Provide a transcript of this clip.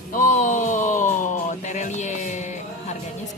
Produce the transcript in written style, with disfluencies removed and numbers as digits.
Oh, Tere Liye harganya.